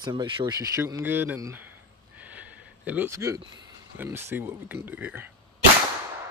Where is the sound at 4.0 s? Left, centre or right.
Centre.